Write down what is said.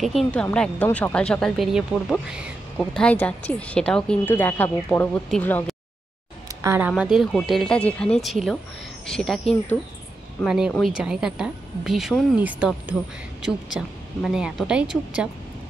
কিন্তু আমরা একদম সকাল সকাল বেরিয়ে পড়ব। কোথায় যাচ্ছি সেটাও কিন্তু দেখাবো পরবর্তী ভ্লগে। আর আমাদের হোটেলটা যেখানে ছিল সেটা কিন্তু মানে ওই জায়গাটা ভীষণ নিস্তব্ধ, চুপচাপ, মানে এতটাই চুপচাপ।